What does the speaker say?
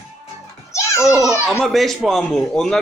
Oo, ama 5 puan bu. Onlar.